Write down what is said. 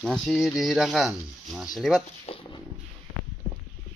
Nasi dihidangkan, nasi liwet.